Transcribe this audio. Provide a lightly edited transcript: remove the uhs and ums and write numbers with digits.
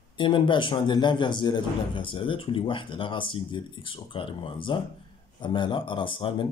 Et من بعد شنو ندير؟ L'inverse ديال هادو، l'inverse ديال هذا، تولي واحد على racine ديال x au carré moins un، امالا راه صغر من.